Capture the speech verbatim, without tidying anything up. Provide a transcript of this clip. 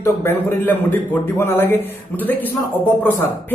Ben কৰি দিলে, মোদীক ভোট দিব নালাগে, মুঠতে কিছুমান অপপ্ৰচাৰ।